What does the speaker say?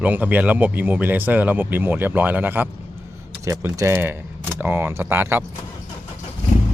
ลงทะเบียนระบบ Immobilizer ระบบรีโมทเรียบร้อยแล้วนะครับ เสียบกุญแจปิด on สตาร์ทครับ